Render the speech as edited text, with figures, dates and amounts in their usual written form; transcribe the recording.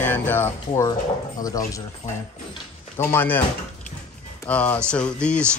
And poor other dogs are playing. Don't mind them. So these